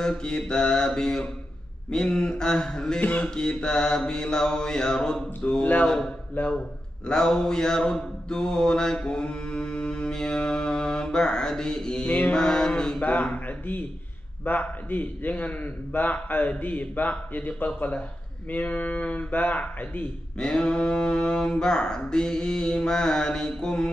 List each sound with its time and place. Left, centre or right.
0.0 s mantra: centre
3.0 s speech: left
3.3 s mantra: centre
5.6 s speech: left
6.4 s speech: left
7.1 s mantra: centre
12.1 s speech: left
12.4 s mantra: centre
13.0 s a man's voice: left
20.3 s mantra: centre